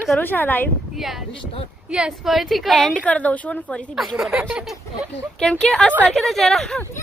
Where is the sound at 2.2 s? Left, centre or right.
Centre.